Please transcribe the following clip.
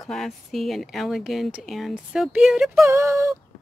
Classy and elegant and so beautiful.